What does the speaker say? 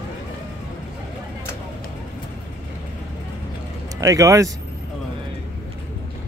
Hey guys. Hello.